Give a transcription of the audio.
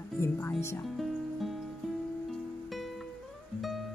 引拔一下。